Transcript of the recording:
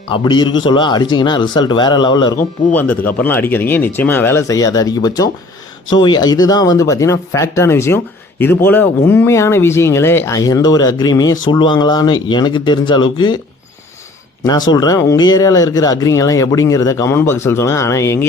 அப்படி இருக்கு சொல்ல அடிச்சிங்கன்னா ரிசல்ட் வேறு லெவலில் இருக்கும். பூ வந்ததுக்கு அப்புறம்லாம் அடிக்காதீங்க, நிச்சயமாக வேலை செய்யாது அதிகபட்சம். ஸோ இதுதான் வந்து பார்த்திங்கன்னா ஃபேக்டான விஷயம். இது போல் உண்மையான விஷயங்களை எந்த ஒரு அக்ரியுமே சொல்லுவாங்களான்னு எனக்கு தெரிஞ்ச அளவுக்கு நான் சொல்கிறேன். உங்கள் ஏரியாவில் இருக்கிற அக்ரிங்கெல்லாம் எப்படிங்கிறத கமெண்ட் பாக்ஸில் சொல்லுங்கள். ஆனால் எங்கள்